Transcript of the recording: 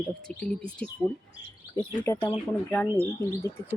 এটা হচ্ছে একটি লিপস্টিক ফুল। এই ফুলটা তেমন কোনো ঘ্রাণ নেই, কিন্তু দেখতে খুব।